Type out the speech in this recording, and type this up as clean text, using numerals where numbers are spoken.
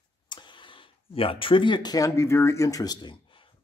Yeah, trivia can be very interesting.